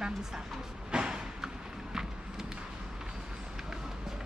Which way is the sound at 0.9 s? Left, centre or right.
Centre.